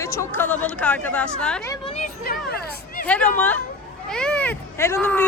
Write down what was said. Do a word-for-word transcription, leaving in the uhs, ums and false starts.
Çok kalabalık arkadaşlar. Ben bunu istiyorum. Hera mı? Evet. Hera'nın.